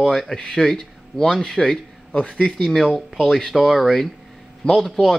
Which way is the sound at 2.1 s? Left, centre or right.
Left.